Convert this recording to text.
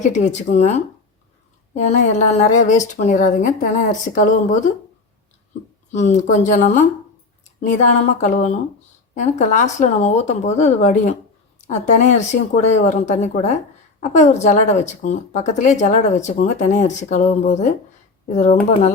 கட்டி வச்சுக்கோங்க. ஏன்னா எல்லாம் நிறையா வேஸ்ட் பண்ணிடாதீங்க. தினை அரிசி கழுவும் போது கொஞ்சம் நம்ம நிதானமாக கழுவணும். ஏன்னா லாஸ்ட்டில் நம்ம ஊற்றும் போது அது வடியும். அது தினை அரிசியும் கூடவே வரும் தண்ணி கூட. அப்போ ஒரு ஜல்லடை வச்சுக்கோங்க, பக்கத்துலேயே ஜல்லடை வச்சுக்கோங்க. தினை அரிசி கழுவும் போது இது ரொம்ப நல்லா.